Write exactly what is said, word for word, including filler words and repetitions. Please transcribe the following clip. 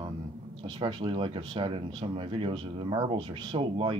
Um, especially like I've said in some of my videos, the marbles are so light.